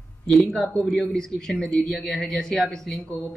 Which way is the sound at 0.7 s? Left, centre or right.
Centre.